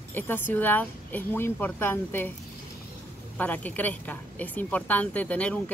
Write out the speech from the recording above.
Esta ciudad es muy importante para que crezca. Es importante tener un